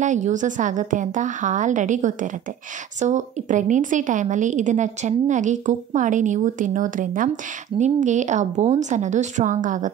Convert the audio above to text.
Uses ಆಗುತ್ತೆ ಅಂತ already ಗೊತ್ತಿರುತ್ತೆ. ಸೊ ಪ್ರೆಗ್ನೆನ್ಸಿ ಟೈಮಲ್ಲಿ ಇದನ್ನು ಚೆನ್ನಾಗಿ ಕುಕ್ ಮಾಡಿ ನೀವು ತಿನ್ನೋದ್ರಿಂದ ನಿಮಗೆ ಬೋನ್ಸ್ ಅನ್ನೋದು ಸ್ಟ್ರಾಂಗ್ ಆಗುತ್ತೆ.